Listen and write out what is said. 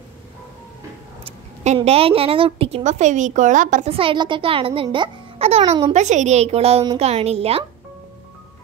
ഞാനത് ഒട്ടിക്കുമ്പോൾ ഫെവിക്കോൾ അപ്പുറത്തെ സൈഡിലൊക്കെ കാണുന്നുണ്ട്. അത് ഉണങ്ങുമ്പോൾ ശരിയായിക്കോളും, അതൊന്നും കാണില്ല.